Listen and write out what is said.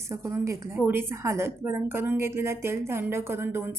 करून घेतलं. थोडीच हळद, गरम करून घेतलेला तेल थंड करून 2.